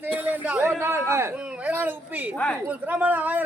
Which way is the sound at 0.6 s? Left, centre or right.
Right.